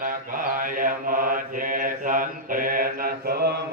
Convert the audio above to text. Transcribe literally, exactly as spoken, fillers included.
กายมาเชสันเตนะโส